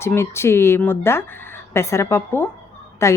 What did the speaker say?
పచ్చిమిర్చి ముద్ద, పెసరపప్పు.